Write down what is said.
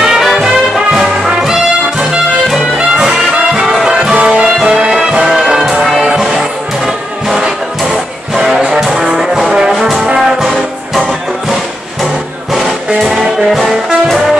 (no speech)